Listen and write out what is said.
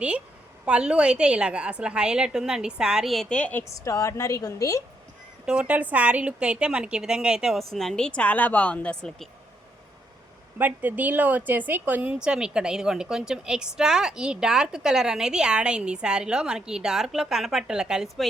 పళ్ళు అయితే ఇలాగ అసలు హైలైట్ ఉందండి. శారీ అయితే ఎక్స్ట్రాడినరీగా ఉంది. టోటల్ శారీ లుక్ అయితే మనకి ఈ విధంగా అయితే వస్తుందండి. చాలా బాగుంది అసలుకి. బట్ దీనిలో వచ్చేసి కొంచెం ఇక్కడ ఇదిగోండి, కొంచెం ఎక్స్ట్రా ఈ డార్క్ కలర్ అనేది యాడ్ అయింది ఈ శారీలో. మనకి ఈ డార్క్లో కనపట్టల కలిసిపోయింది.